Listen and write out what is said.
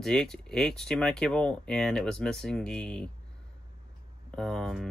The HDMI cable, and it was missing the